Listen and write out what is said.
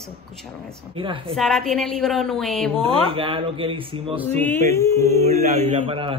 Eso, ¿escucharon eso? Mira, Sara tiene libro nuevo. Un regalo que le hicimos súper cool, la Biblia para las